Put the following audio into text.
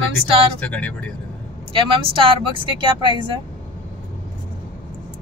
Ma'am star तो घणे बढ़िया रहे। क्या मैम, स्टारबक्स के क्या प्राइस है?